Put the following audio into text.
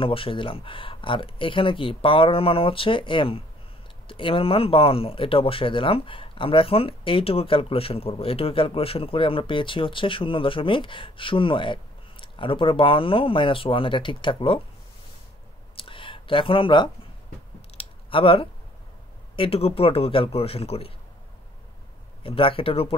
বসিয়ে দিলাম। আর এখানে কি পাওয়ারের মান হচ্ছে এম, এম এর মান 52, এটাও বসিয়ে দিলাম। আমরা এখন এইটুকু ক্যালকুলেশন করব। এইটুকু ক্যালকুলেশন করে আমরা পেয়েছি হচ্ছে 0.01, আর উপরে 52 মাইনাস 1, এটা ঠিক থাকলো। তো এখন আমরা আবার এইটুকু পুরোটুকু ক্যালকুলেশন করি, ব্র্যাকেটের উপর।